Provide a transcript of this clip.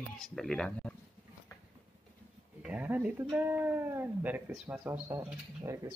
Sandali lang. Ayan, ito na. Merry Christmas also. Merry Christmas.